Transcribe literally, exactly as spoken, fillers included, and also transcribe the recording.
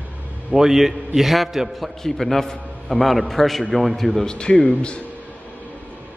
Well, you, you have to keep enough amount of pressure going through those tubes.